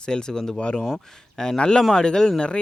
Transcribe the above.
சேல்ஸுக்கு வந்து வரும். நல்ல மாடுகள் நிறைய.